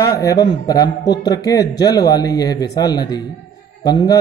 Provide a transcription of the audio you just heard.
एवं ब्रह्मपुत्र के जल वाली यह विशाल नदी बंगाल।